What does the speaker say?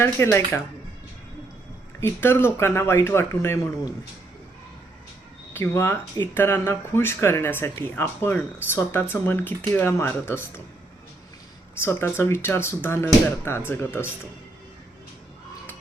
विचार केलाय का, इतर लोकांना वाईट वाटू नये म्हणून किंवा इतरांना खुश करण्यासाठी आपण स्वतःचं मन किती वेळा मारत असतो, स्वतःचा विचारसुद्धा न करता जगत असतो.